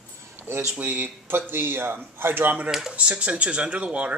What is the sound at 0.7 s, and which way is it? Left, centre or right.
A man's voice, right.